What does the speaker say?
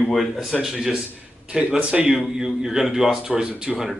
Would essentially just take, let's say you're going to do Ossatories with 200